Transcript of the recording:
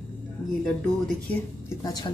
ये लड्डू देखिए कितना अच्छा।